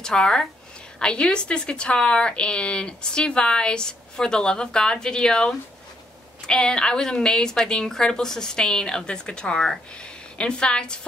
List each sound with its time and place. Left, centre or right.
0.0 s a woman's voice: centre